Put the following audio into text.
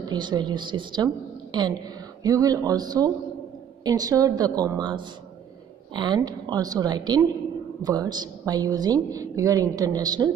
Place value system, and you will also insert the commas and also write in words by using your international.